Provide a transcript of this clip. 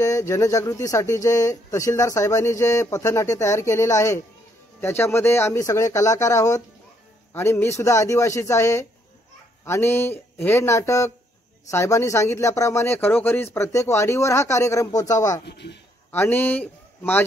जनजागृतीसाठी जे तहसीलदार साहेबांनी जे पथनाट्य तयार केलेलं आहे त्याच्यामध्ये आम्ही सगळे कलाकार आहोत आणि मी सुद्धा आदिवासीच आहे. आणि हे नाटक साहेबांनी सांगितल्याप्रमाणे खरोखरीच प्रत्येक वाडीवर हा कार्यक्रम पोचावा आणि माझ्या.